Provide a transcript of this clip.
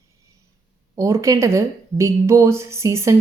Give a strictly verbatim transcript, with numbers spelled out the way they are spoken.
ഓർക്കേണ്ടത്, big boss season.